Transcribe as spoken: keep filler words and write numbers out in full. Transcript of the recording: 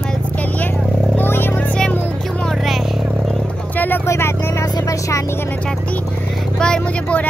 के लिए। वो ये मुझसे मुंह क्यों मोड़ रहा है? चलो कोई बात नहीं, मैं उसे परेशान नहीं करना चाहती, पर मुझे बोरा।